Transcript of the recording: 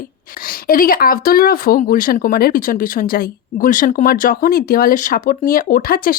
এদিকে আব্দুল রফও গুলশান কুমারের পিছন পিছন যায়। গুলশান কুমার যখনই দেওয়ালের সাপোর্ট নিয়ে ওঠার চেষ্টা